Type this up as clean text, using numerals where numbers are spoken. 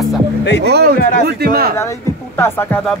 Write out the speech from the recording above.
Lady Oh, última. La Lady putaza cada.